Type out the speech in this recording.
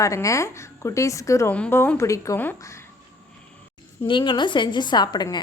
பாருங்கள், குட்டீஸுக்கு ரொம்பவும் பிடிக்கும். நீங்களும் செஞ்சு சாப்பிடுங்க.